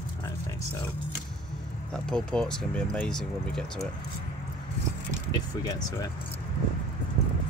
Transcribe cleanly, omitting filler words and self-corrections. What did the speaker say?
Right, okay, so... That pulled pork's going to be amazing when we get to it. If we get to it.